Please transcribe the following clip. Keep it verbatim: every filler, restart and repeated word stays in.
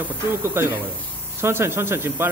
쭉 끝까지 가봐요. 천천히, 천천히. 지금 빨라.